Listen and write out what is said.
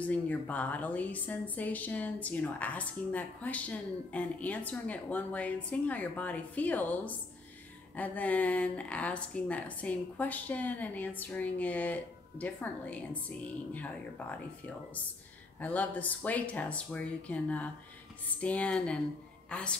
Using your bodily sensations, you know, asking that question and answering it one way and seeing how your body feels, and then asking that same question and answering it differently and seeing how your body feels. I love the sway test where you can stand and ask